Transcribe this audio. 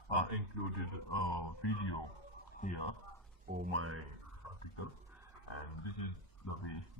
Included video here for my article, and this is the way.